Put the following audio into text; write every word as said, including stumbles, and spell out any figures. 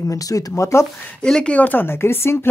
With. मतलब यसले के गर्छ भन्दाखेरि सिङ्क।